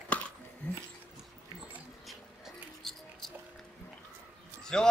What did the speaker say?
Zo.